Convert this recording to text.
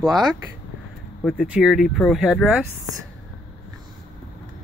Black with the TRD Pro headrests.